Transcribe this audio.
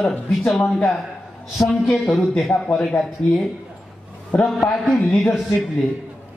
र विचलनका संकेतहरू देखा परेका थिए र पार्टी लिडरसिपले।